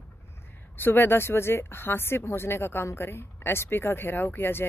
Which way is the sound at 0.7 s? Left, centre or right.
Left.